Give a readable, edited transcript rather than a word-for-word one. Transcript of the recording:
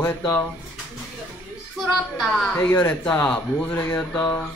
했다? 풀었다. 해결했다. 무엇을 해결했다?